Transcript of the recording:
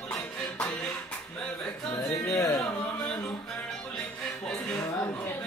Very good.